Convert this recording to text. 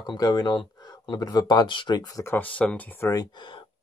I'm going on a bit of a bad streak for the Class 73.